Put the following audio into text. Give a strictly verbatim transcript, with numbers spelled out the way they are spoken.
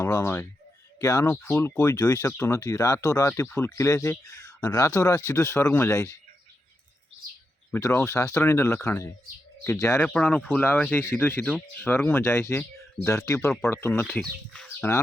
સાંભળવામાં આવે છે કે આનું ફૂલ કોઈ જોઈ શકતું નથી. રાતોરાત એ ફૂલ ખીલે છે અને રાતોરાત સીધું સ્વર્ગમાં જાય છે. મિત્રો, આવું શાસ્ત્રની અંદર લખાણ છે કે જ્યારે પણ આનું ફૂલ આવે છે એ સીધું સીધું સ્વર્ગમાં જાય છે, ધરતી પર પડતું નથી. અને.